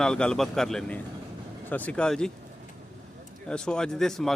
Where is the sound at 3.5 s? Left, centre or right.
Centre.